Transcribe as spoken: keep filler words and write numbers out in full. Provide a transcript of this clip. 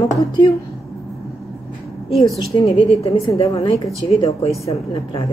Kutiju. I u suštini vidite, mislim da je ovo najkraći video koji sam napravila.